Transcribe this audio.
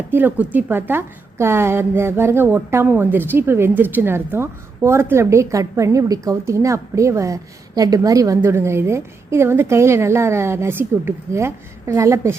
கத்தியில் குத்தி பார்த்தா அந்த பாருங்க ஒட்டாமல் வந்துருச்சு. இப்போ வெந்துருச்சுன்னு அர்த்தம். ஓரத்தில் அப்படியே கட் பண்ணி இப்படி கவுத்திங்கன்னா அப்படியே லட்டு மாதிரி வந்துடுங்க. இதை வந்து கையில் நல்லா நசுக்கி விட்டுக்குங்க. நல்லா.